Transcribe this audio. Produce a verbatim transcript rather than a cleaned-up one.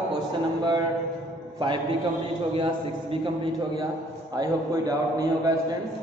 Question number five भी complete हो गया, सिक्स भी कंप्लीट हो गया। I hope कोई डाउट नहीं होगा स्टूडेंट्स।